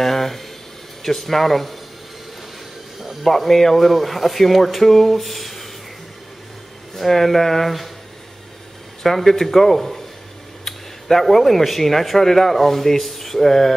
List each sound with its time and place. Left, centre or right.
0.0 s a sound: centre
1.0 s speech: centre
3.3 s speech: centre
7.0 s speech: centre
9.0 s speech: centre